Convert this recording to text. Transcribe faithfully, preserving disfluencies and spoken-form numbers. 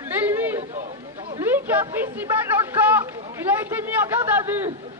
Mais lui, lui qui a pris six balles dans le corps, il a été mis en garde à vue.